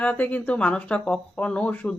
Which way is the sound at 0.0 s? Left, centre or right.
Centre.